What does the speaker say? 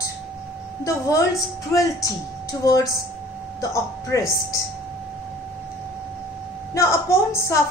The world's cruelty towards the oppressed. Now, upon